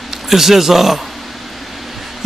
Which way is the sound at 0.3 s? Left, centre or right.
Centre.